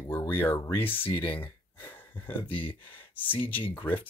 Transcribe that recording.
Where we are reseating the CG Grift